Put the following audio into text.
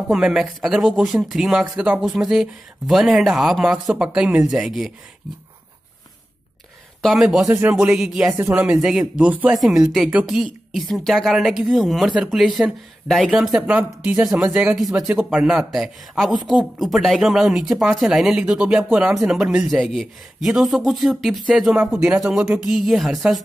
आपको मैं मैक्स, अगर वो क्वेश्चन 3 मार्क्स का तो आपको उसमें से 1.5 मार्क्स तो पक्का ही मिल जाएंगे। तो हमें बहुत से स्टूडेंट बोलेंगे कि ऐसे थोड़ा मिल जाएंगे। दोस्तों ऐसे मिलते हैं, क्योंकि इसमें क्या कारण है, क्योंकि human circulation diagram से अपना टीचर समझ जाएगा कि इस बच्चे को पढ़ना आता है। आप उसको ऊपर डायग्राम बना दो, नीचे 5-6 लाइनें लिख दो तो भी आपको आराम से नंबर मिल जाएंगे। ये दोस्तों कुछ टिप्स है जो मैं आपको देना चाहूंगा, क्योंकि ये हर साल।